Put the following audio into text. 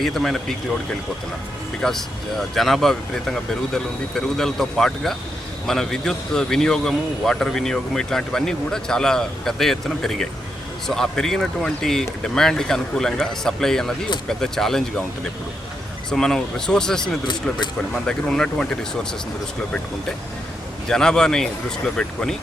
విపరీతమైన పీక్ లోడ్కి వెళ్ళిపోతున్నాం. Because జనాభా విపరీతంగా పెరుగుదల ఉంది. పెరుగుదలతో పాటుగా మన విద్యుత్ వినియోగము, వాటర్ వినియోగము ఇట్లాంటివన్నీ కూడా చాలా పెద్ద ఎత్తున పెరిగాయి. సో ఆ పెరిగినటువంటి డిమాండ్కి అనుకూలంగా సప్లై అన్నది ఒక పెద్ద ఛాలెంజ్గా ఉంటుంది ఎప్పుడు. సో మనం రిసోర్సెస్ని దృష్టిలో పెట్టుకొని, మన దగ్గర ఉన్నటువంటి రిసోర్సెస్ని దృష్టిలో పెట్టుకుంటే, జనాభాని దృష్టిలో పెట్టుకొని.